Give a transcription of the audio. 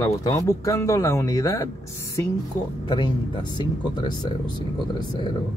Estamos buscando la unidad 530, 530, 530.